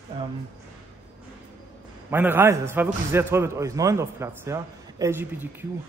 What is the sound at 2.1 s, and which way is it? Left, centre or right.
A man's voice, centre.